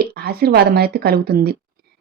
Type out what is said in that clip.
ఆశీర్వాదం అనేది కలుగుతుంది.